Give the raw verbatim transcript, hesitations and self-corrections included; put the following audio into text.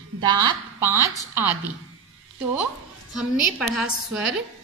दांत पांच आदि। तो हमने पढ़ा स्वर।